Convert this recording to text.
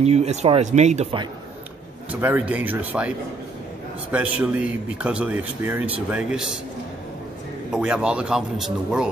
You, as far as made the fight? It's a very dangerous fight, especially because of the experience of Egis. But we have all the confidence in the world.